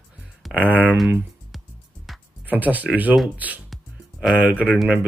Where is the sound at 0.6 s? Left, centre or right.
Right.